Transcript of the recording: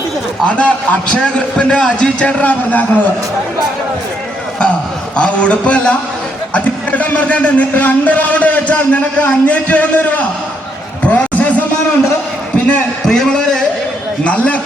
അത് അക്ഷയ ഗ്രൂപ്പിന്റെ അജി ചേട്ടനാ പറഞ്ഞാക്കുന്നത്. ആ ഉടുപ്പല്ല, അജി ചേട്ടൻ പറഞ്ഞിട്ട് നീ 2 റൗണ്ട് വെച്ചാൽ നിനക്ക് 501 രൂപ പ്രോത്സാഹന സമ്മാനമുണ്ട്. പിന്നെ പ്രിയമുള്ളവരെ, നല്ല.